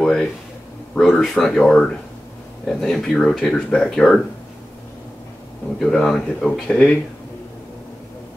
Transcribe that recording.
Way, rotor's front yard, and the MP rotator's backyard. And we go down and hit OK.